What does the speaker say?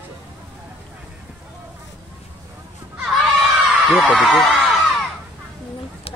Ini apa tu?